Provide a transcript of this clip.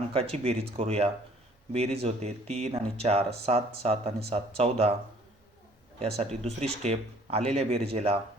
अंकाची बेरीज करूया. बेरीज होते 3 आणि 4 7, 7 आणि 7 14. यासाठी दुसरी स्टेप, आलेल्या बेरजेला.